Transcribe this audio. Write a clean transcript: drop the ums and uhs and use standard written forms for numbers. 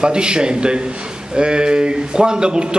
Fatiscente, quando purtroppo.